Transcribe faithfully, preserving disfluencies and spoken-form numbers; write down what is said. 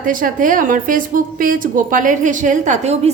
সাথে সাথে আমার ফেসবুক পেজ গোপালের হেসেল, তাতেও।